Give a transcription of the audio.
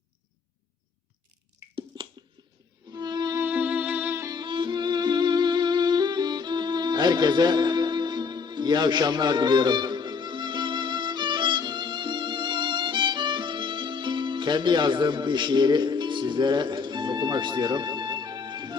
Herkese iyi akşamlar diliyorum. Kendi yazdığım bir şiiri sizlere okumak istiyorum.